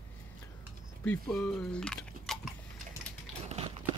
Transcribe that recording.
P-fight.